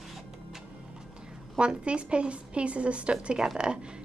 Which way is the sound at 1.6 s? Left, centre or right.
Right.